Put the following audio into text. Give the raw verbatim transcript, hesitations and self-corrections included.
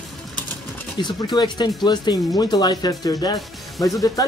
Isso porque o X-Tend Plus tem muito Life After Death, mas o detalhe